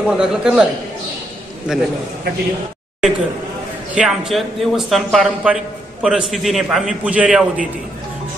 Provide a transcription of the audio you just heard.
गुन्हा दाखल करणार आहे. धन्यवाद. हे आमच्या देवस्थान पारंपरिक परिस्थितीने आम्ही पुजारी आहोत येथे.